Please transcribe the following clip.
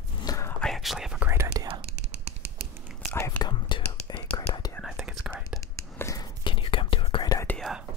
I actually have a great idea. I have come to a great idea and I think it's great. Can you come to a great idea?